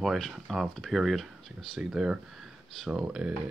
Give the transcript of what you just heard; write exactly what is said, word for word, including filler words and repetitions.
White of the period, as you can see there. So uh,